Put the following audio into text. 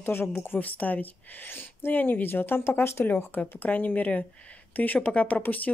Тоже буквы вставить. Но я не видела. Там пока что легкое. По крайней мере, ты еще пока пропустил.